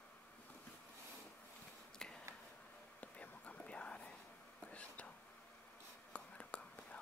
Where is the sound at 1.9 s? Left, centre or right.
Centre.